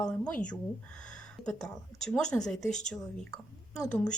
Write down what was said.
Мою питала, чи можна зайти з чоловіком. Ну, тому